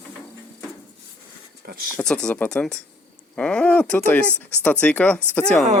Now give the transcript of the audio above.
Patrz. A co to za patent? A, tutaj jest stacyjka specjalna.